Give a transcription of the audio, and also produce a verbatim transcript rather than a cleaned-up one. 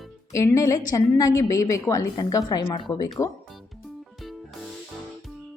ಎಣ್ಣೆಲೆ ಚೆನ್ನಾಗಿ ಬೇಯಬೇಕು, ಅಲ್ಲಿ ತನಕ ಫ್ರೈ ಮಾಡ್ಕೋಬೇಕು.